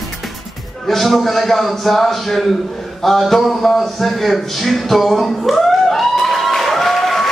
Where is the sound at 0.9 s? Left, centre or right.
Centre.